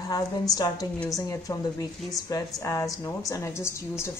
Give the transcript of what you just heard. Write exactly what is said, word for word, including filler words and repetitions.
I have been starting using it from the weekly spreads as notes, and I just used a